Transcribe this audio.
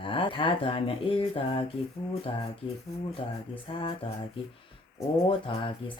다 더하면 1 더하기 9 더하기 9 더하기 4 더하기 5 더하기